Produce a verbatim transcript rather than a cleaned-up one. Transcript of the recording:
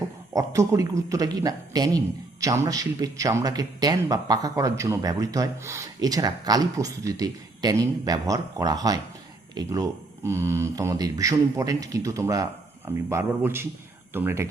অর্থকরী গুরুত্বটা কি না, ট্যানিন চামড়া শিল্পের চামড়াকে ট্যান বা পাকা করার জন্য ব্যবহৃত হয়। এছাড়া কালি প্রস্তুতিতে ট্যানিন ব্যবহার করা হয়। এগুলো তোমাদের ভীষণ ইম্পর্টেন্ট, কিন্তু তোমরা, আমি বারবার বলছি, তোমরা এটা।